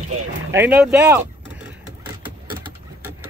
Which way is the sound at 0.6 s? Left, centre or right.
Centre.